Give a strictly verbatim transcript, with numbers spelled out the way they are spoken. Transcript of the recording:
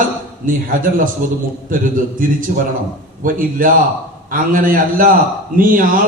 നീ ഹജറുൽ അസ്വദ് മുത്തരുത്, തിരിച്ചു വരണം. വ ഇല്ല, അങ്ങനെയല്ല, നീ.